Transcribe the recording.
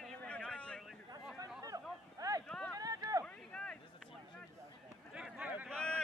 Hey, look at Andrew! Where are you guys?